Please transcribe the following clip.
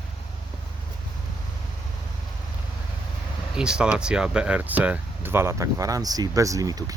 Instalacja BRC 2 lata gwarancji, bez limitu.